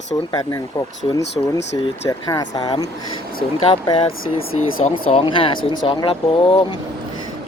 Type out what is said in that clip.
0816004753 0984422502 ครับผม